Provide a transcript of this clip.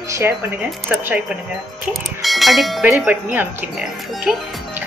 Share பண்ணுங்கள், subscribe பண்ணுங்கள். Okay, அப்படியே பெல் பட்டனையும் அமைக்கிடுங்க. ஓகே.